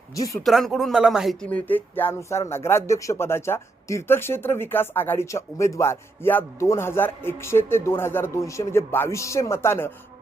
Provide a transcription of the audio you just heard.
जी सूत्रांकडून मला माहिती मिळते त्यानुसार नगराध्यक्ष पदाच्या तीर्थक्षेत्र विकास आघाडीच्या उमेदवार या 2100 ते 2200 म्हणजे 2200 मतानं.